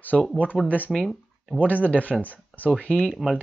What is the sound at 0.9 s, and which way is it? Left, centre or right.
Speech, centre.